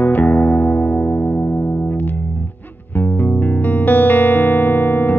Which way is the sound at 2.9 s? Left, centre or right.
Left.